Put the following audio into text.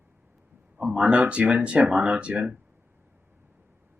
માનવ જીવન છે, માનવ જીવન.